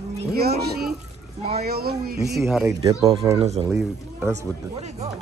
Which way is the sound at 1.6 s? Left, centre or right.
Right.